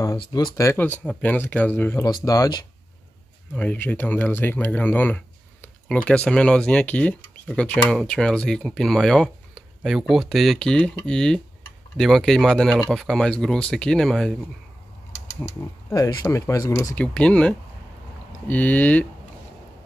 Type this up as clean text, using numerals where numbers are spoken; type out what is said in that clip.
As duas teclas, apenas aqui as de velocidade. Aí o jeitão delas aí, como é grandona. Coloquei essa menorzinha aqui, só que eu tinha elas aqui com pino maior. Aí eu cortei aqui e dei uma queimada nela para ficar mais grosso aqui, né? Justamente mais grosso aqui o pino, né? E